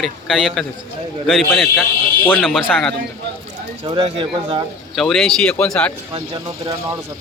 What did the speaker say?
काय एकच आहे? घरी पण आहेत का? फोन नंबर सांगा तुमचा. 8459. 8459. 959368.